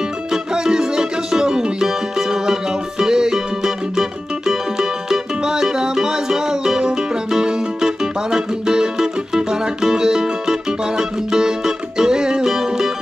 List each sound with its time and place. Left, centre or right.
0.3 s music: centre